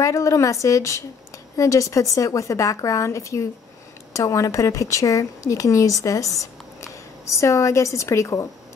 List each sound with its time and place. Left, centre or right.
0.0 s speech: left